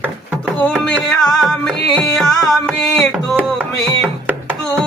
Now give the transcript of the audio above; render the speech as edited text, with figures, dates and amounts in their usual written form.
তুমি আমি, আমি তুমি।